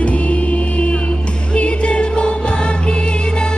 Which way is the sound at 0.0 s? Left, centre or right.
Left.